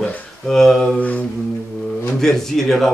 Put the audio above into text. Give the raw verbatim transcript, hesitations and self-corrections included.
Înverzire la